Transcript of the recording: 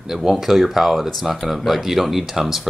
It won't kill your palate. It's not going to, like, you don't need Tums for